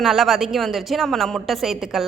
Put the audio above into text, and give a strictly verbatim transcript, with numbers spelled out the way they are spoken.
நல்லா வதங்கி வந்துருச்சு. நம்ம நம்ம முட்டை சேர்த்துக்கலாம்.